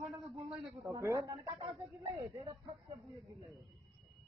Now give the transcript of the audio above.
तो फिर? कनका कहाँ से गिरलै? डेरा फट से बुए गिरलै।